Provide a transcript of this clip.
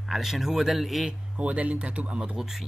علشان هو ده الايه؟ هو ده اللي انت هتبقى مضغوط فيه.